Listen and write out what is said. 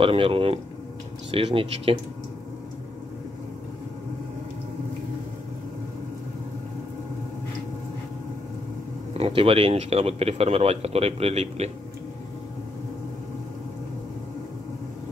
Формируем сырнички. Вот и варенички надо будет переформировать, которые прилипли.